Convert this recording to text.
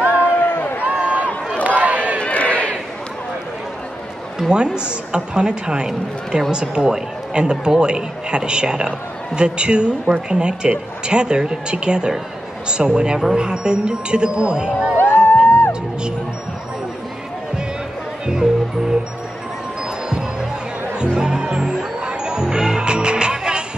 Once upon a time, there was a boy, and the boy had a shadow. The two were connected, tethered together. So whatever happened to the boy happened to the shadow.